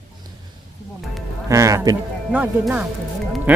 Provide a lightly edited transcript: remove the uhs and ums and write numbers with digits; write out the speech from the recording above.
เป็น นอนอยู่หน้าถึง